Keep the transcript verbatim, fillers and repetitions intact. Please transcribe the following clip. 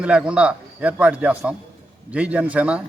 లేకుండా ఏర్పాటు చేస్తాం. జై జనసేన.